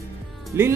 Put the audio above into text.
Lin.